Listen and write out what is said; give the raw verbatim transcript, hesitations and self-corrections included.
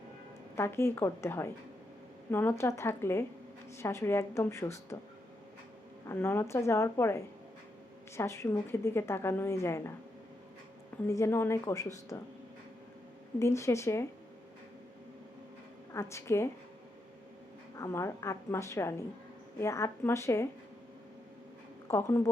তাকেই করতে হয়। ননদরা থাকলে শাশুড়ি একদম সুস্থ, আর ননদরা যাওয়ার পরে শাশুড়ি মুখের দিকে তাকানোই যায় না, উনি যেন অনেক অসুস্থ। দিন শেষে আজকে আমার আট মাস রানিং। এই আট মাসে কখনো।